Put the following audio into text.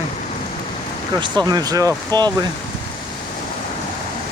Каштани вже опали.